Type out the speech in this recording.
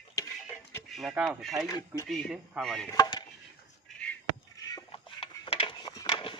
ના કામ છે, ખાઈ ગઈ, કૂતી છે ખાવાની.